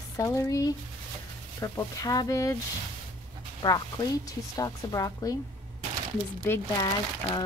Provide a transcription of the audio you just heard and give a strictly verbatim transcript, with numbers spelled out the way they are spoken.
Celery, purple cabbage, broccoli, two stalks of broccoli, this big bag of